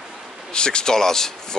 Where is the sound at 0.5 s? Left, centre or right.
Left.